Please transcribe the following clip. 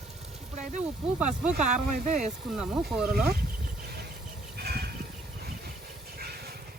ఇప్పుడైతే ఉప్పు, పసుపు, కారం అయితే వేసుకుందాము కూరలో.